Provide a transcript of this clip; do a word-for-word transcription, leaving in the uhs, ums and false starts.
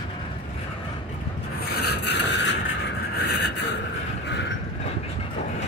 (no speech)